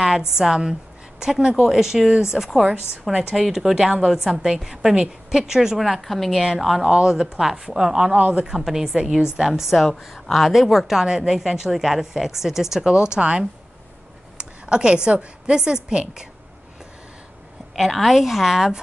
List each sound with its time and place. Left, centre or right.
0.4 s a woman's voice: centre
2.7 s a woman's voice: right
3.3 s a woman's voice: centre
4.9 s a woman's voice: centre
5.8 s a woman's voice: centre
6.9 s a woman's voice: centre
9.8 s a woman's voice: centre; by 13.4 s right
14.4 s a woman's voice: right
17.7 s a woman's voice: centre